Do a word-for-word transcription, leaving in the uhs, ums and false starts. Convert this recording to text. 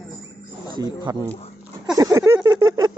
สี่พัน.